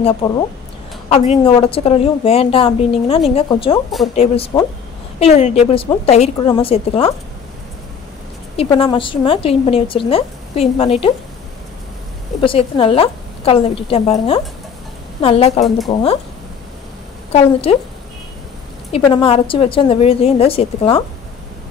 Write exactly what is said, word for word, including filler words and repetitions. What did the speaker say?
தேங்காய் போடுறோம். அப்படி நீங்கள் உடச்ச கடலையும் வேண்டாம் அப்படின்னீங்கன்னா நீங்கள் கொஞ்சம் ஒரு டேபிள் ஸ்பூன் இல்லை ரெண்டு டேபிள் ஸ்பூன் தயிர் கூட நம்ம சேர்த்துக்கலாம். இப்போ நான் மஷ்ரூமை க்ளீன் பண்ணி வச்சுருந்தேன். க்ளீன் பண்ணிவிட்டு இப்போ சேர்த்து நல்லா கலந்து விட்டுட்டேன் பாருங்கள். நல்லா கலந்துக்கோங்க. கலந்துட்டு இப்போ நம்ம அரைச்சி வச்சு அந்த விழுதையும் இதில் சேர்த்துக்கலாம்.